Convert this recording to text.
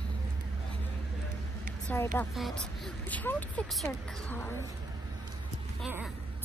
Sorry about that. We're trying to fix our car. And